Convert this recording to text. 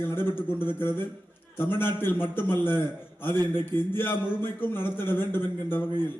நடைபெற்றுக் கொண்டிருக்கிறது. தமிழ்நாட்டில் மட்டுமல்ல, அது இன்றைக்கு இந்தியா முழுமைக்கும் நடத்திட வேண்டும் என்கின்ற வகையில்.